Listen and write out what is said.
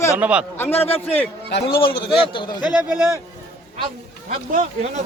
ধন্যবাদ। আপনারা ব্যবসায়িক মূল্যবান কথা, একটা কথা। ছেলে পেলে থাকবো এখানে।